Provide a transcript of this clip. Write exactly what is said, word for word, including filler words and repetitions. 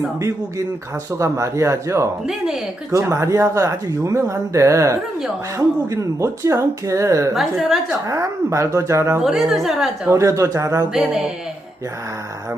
미국인 가수가 마리아죠. 네네, 그렇죠. 그 마리아가 아주 유명한데 그럼요. 한국인 못지않게 말 잘하죠. 참 말도 잘하고 노래도 잘하죠. 노래도 잘하고. 네네. 야.